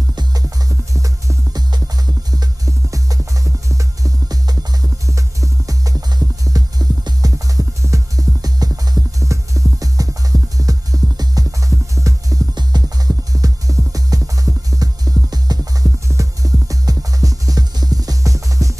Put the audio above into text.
(no speech)